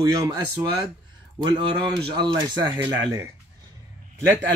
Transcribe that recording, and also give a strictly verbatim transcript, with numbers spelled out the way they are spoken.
يوم أسود، وال orange الله يسهل عليه. ثلاث.